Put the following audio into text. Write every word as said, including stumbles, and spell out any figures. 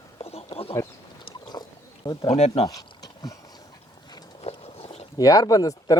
ஒன்று எட்டணும். யார் அந்த?